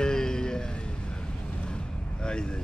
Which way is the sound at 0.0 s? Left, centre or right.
Centre.